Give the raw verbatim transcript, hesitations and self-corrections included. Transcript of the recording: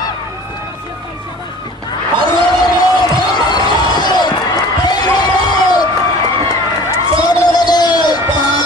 आणि.